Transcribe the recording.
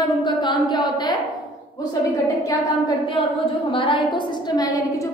और उनका काम क्या होता है, वो सभी घटक क्या काम करते हैं, और वो जो हमारा इकोसिस्टम है यानी कि जो